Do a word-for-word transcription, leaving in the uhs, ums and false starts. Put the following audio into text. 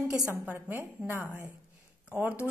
के संपर्क में ना आए। और।